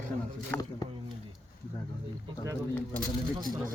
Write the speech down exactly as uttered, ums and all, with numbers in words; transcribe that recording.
আছে।